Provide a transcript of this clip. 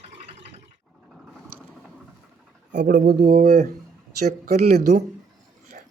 આપણે બધું હવે ચેક કરી લીધું.